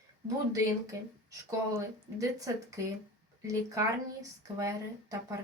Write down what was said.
Будинки, школи, дитсадки, лікарні, сквери та парки.